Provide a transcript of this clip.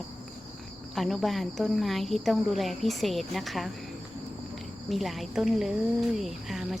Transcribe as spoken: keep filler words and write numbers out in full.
อนุบาลต้นไม้ที่ต้องดูแลพิเศษนะคะ มีหลายต้นเลย พามา